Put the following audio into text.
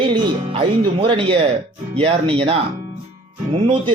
Daily 5 முறை நீங்கள் ஏறினீங்கன்னா 300.